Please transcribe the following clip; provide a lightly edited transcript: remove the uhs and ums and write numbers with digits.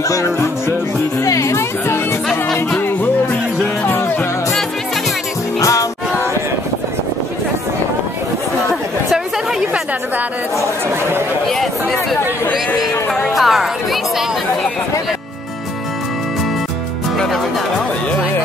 So is that how you found out about it? Yes, this is we Cara. We sent it to you. Yeah.